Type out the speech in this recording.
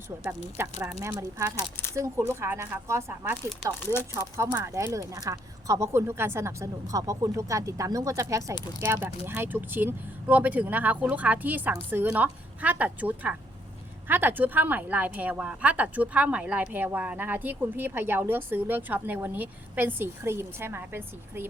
สวยๆแบบนี้จากร้านแม่มะลิผ้าไทย ซึ่งคุณลูกค้านะคะ ก็สามารถติดต่อเลือกช็อปเข้ามาได้เลยนะคะ ขอบพระคุณทุกการสนับสนุน ขอบพระคุณทุกการติดตามนุ่งก็จะแพ็คใส่ถุงแก้วแบบนี้ให้ทุกชิ้น รวมไปถึงนะคะ คุณลูกค้าที่สั่งซื้อเนาะผ้าตัดชุดค่ะ ผ้าตัดชุดผ้าไหมลายแพรวา ผ้าตัดชุดผ้าไหมลายแพรวานะคะ ที่คุณพี่พะเยาเลือกซื้อเลือกช็อปในวันนี้เป็นสีครีมใช่ไหมเป็นสีครีม